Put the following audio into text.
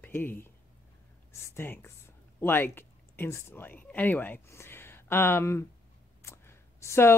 Pee stinks, like instantly. Anyway, so